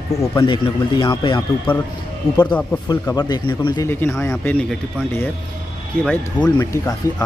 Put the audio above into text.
Open देखने को मिलती है। यहाँ पे ऊपर तो आपको फुल कवर देखने को मिलती है, लेकिन हाँ यहाँ पे निगेटिव पॉइंट ये है कि भाई धूल मिट्टी काफ़ी।